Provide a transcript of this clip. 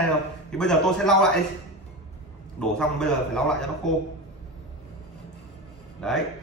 Rồi thì bây giờ tôi sẽ lau lại đi. Đổ xong bây giờ phải lau lại cho nó khô. Đấy.